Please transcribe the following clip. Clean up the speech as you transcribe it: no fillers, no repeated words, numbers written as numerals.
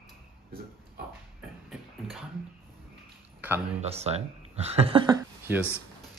Wir sind in Cannes? Kann das sein? Hier ist